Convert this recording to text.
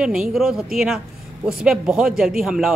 जो नई ग्रोथ होती है ना उसमें बहुत जल्दी हमला।